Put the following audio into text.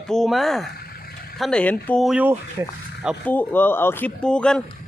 ปูมา ท่านได้เห็นปูอยู่ เอาปูเอาคลิปปูกัน